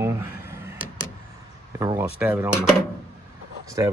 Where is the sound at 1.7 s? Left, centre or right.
Centre.